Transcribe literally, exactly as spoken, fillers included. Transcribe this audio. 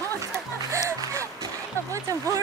あ、ぼーちゃんボール。